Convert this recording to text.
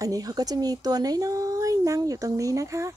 อันนี้เขาก็จะมีตัวน้อยๆนั่งอยู่ตรงนี้นะคะ